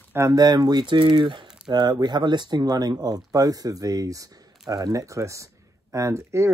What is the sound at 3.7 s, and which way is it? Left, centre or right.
Speech, right.